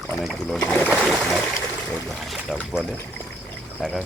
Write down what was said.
অনেকগুলো glass cup মাছ, কেউ ঘাস কাপ বলে। এক।